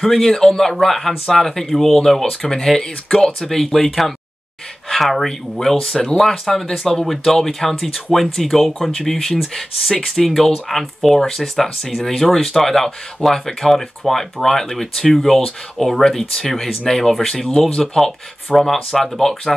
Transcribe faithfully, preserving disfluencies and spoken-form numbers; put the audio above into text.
Coming in on that right-hand side, I think you all know what's coming here. It's got to be Lee Camp. Harry Wilson. Last time at this level with Derby County, twenty goal contributions, sixteen goals and four assists that season. He's already started out life at Cardiff quite brightly with two goals already to his name. Obviously loves a pop from outside the box. And I